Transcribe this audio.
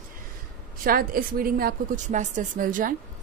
शायद इस रीडिंग में आपको कुछ मैसेजेस मिल जाएं।